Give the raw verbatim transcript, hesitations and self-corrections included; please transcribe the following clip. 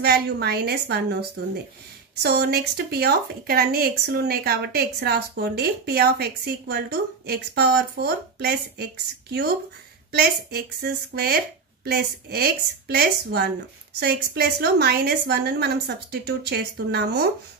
Value minus one వస్తుంది. So next P of, ఇక్కడ అన్ని ఎక్స్లు ఉన్నాయి కాబట్టి ఎక్స్ రాసుకోండి. P of x equal to x power four plus x cube plus x square plus x plus one. So x ప్లస్లో minus one అని మనం substitute చేస్తున్నాము.